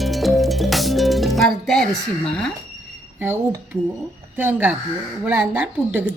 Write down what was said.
வறுத்த அரிசிமா, உப்பு, தேங்காய் பூ, இவ்வளோ தான் புட்டுக்கு.